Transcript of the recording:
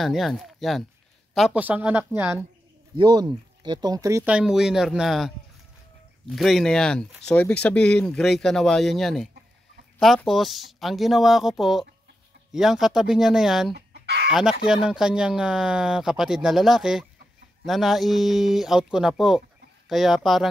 Yan, yan. Tapos ang anak niyan, yun, itong 3-time winner na gray na yan. So ibig sabihin, gray Kanawayon yan eh. Tapos, ang ginawa ko po, yung katabi niya na yan, anak yan ng kanyang kapatid na lalaki na nai-out ko na po. Kaya parang